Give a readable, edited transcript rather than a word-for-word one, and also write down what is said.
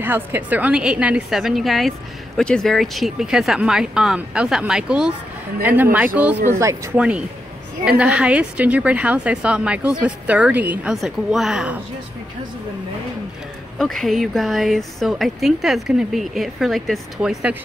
House kits. They're only $8.97, you guys, which is very cheap because at my I was at Michael's, and the Michael's was like 20, and the highest gingerbread house I saw at Michael's was 30. I was like, wow. Just because of the name. Okay, you guys, so I think that's gonna be it for like this toy section.